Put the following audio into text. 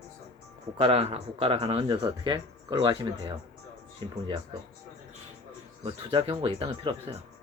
숟가락 하나 얹어서 어떻게 끌고 가시면 돼요. 신풍제약도. 뭐 투자 경고 이딴 거 필요 없어요.